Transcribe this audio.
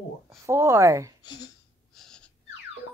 4.